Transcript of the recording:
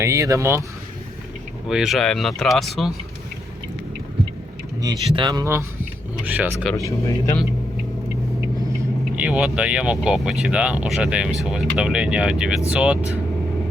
Ми їдемо, виїжджаємо на трасу. Ніч, темно. Ну, зараз, коротше, виїдемо. І от даємо копоті, да? Уже дивимося, ось давлення 900.